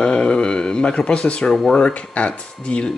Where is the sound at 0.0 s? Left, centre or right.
Left.